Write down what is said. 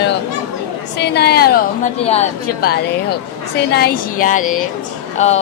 စေနိုင်ကတော့အမတ်တရားဖြစ်ပါတယ်ဟုတ်စေနိုင်ရီရတယ်။